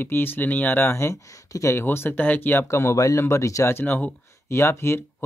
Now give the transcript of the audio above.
इसलिए नहीं आ रहा है, ठीक है। हो सकता है कि आपका mobile number recharge ना हो, या फिर।